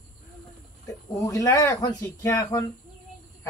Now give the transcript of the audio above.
ते उगला एखन शिक्षा एखन।